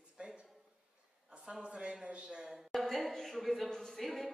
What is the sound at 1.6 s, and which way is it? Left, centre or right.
Speech, right.